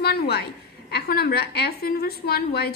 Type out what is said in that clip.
One Y. এখন আমরা F inverse one Y.